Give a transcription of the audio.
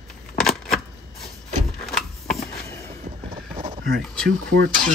All right, 2 quarts